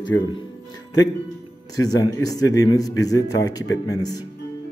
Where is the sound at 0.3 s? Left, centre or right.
Centre.